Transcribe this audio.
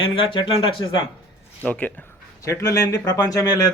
మెయిన్గా చెట్లను రక్షిస్తాం. ఓకే. చెట్లు లేనిది ప్రపంచమే లేదు.